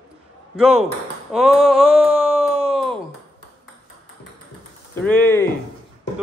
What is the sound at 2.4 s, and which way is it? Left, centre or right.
Groan, centre.